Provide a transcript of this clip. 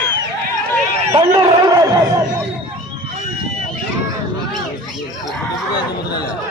Bandi riders.